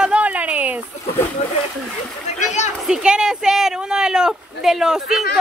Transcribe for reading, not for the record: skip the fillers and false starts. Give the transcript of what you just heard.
Dólares. Si quieren ser uno de los 5.